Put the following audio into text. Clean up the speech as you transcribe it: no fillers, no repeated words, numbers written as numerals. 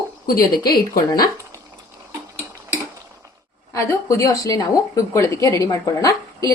ಕುದಿಯೋದಕ್ಕೆ ಇಟ್ಕೊಳ್ಳೋಣ. ಅದು ಕುದಿಯೋ ಅಷ್ಟರಲ್ಲಿ ನಾವು ರುಬ್ಕೊಳ್ಳೋದಕ್ಕೆ ರೆಡಿ ಮಾಡ್ಕೊಳ್ಳೋಣ. ಇಲ್ಲಿ.